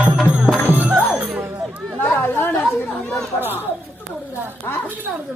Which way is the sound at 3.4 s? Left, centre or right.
Right.